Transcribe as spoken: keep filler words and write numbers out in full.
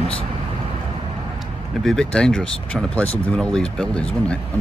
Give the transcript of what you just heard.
It'd be a bit dangerous trying to play something with all these buildings, wouldn't it?